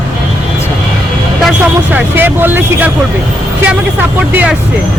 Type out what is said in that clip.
তার সমস্যা সে বললে স্বীকার করবে, সে আমাকে সাপোর্ট দিয়ে আসছে।